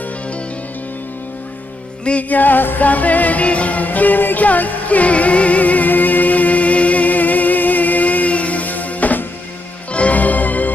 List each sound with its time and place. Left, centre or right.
2.0 s music: left